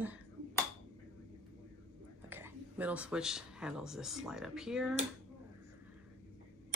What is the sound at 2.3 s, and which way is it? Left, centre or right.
Speech, centre.